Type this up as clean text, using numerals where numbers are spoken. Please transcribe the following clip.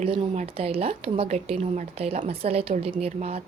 ಮಾಡ್ತಾಯಿಲ್ಲ, ತುಂಬ ಗಟ್ಟಿನೂ ಮಾಡ್ತಾಯಿಲ್ಲ. ಮಸಾಲೆ ತೊಳೆದಿದ್ದ ನೀರು ಮಾತ್ರ.